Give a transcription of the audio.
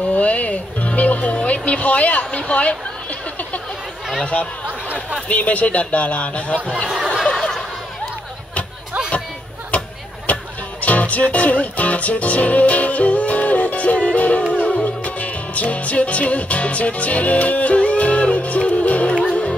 ยมีโอ้โหมี point อ่ะ มี point เอาละครับ นี่ไม่ใช่ดันดารานะครับผม